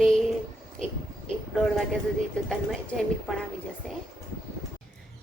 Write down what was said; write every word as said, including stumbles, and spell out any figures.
એક એક દોઢ વાગ્યા સુધી તો તન્મય, જયમિત પણ આવી જશે.